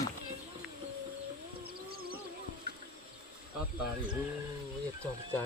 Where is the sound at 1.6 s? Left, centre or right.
Right.